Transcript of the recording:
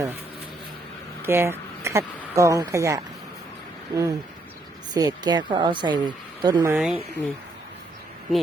แกคัดกรองขยะ เศษแกก็เอาใส่ต้นไม้นี่ นี่